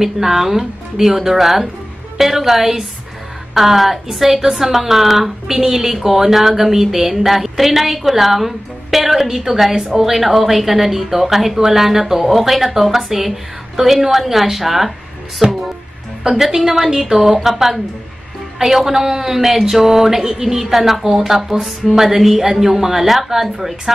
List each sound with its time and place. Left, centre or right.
0.0 s a woman's voice: centre
15.4 s a woman's voice: right
20.7 s a woman's voice: centre